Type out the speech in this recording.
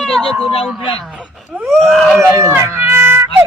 દેજે, કોઈ ના ઉઠે. આવ્યો, આવ્યો.